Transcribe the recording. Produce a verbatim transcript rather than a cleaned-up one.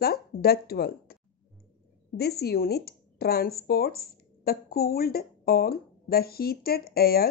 The ductwork. This unit transports the cooled or the heated air.